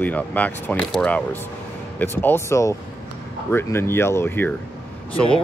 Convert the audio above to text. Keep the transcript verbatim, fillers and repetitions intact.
Cleanup, max twenty-four hours. It's also written in yellow here. So what